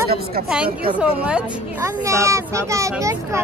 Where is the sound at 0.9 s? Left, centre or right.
Centre.